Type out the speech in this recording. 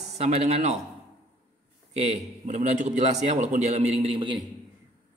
Sama dengan 0. Oke, mudah-mudahan cukup jelas ya, walaupun dia agak miring-miring begini.